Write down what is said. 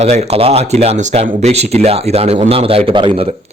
ഖളാ ആക്കില്ല, നിസ്കാരം ഉപേക്ഷിക്കില്ല. ഇതാണ് ഒന്നാമതായിട്ട് പറയുന്നത്.